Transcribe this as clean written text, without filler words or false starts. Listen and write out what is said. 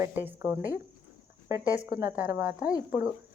పెట్టేసుకోండి. పెట్టేసుకున్న తర్వాత ఇప్పుడు.